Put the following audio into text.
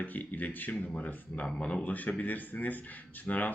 İletişim numarasından bana ulaşabilirsiniz. Çınar.